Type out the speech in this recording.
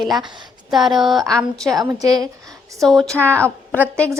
तर आमच्या म्हणजे सो छान प्रत्येक.